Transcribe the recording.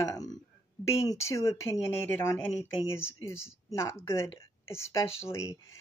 Being too opinionated on anything is not good, especially.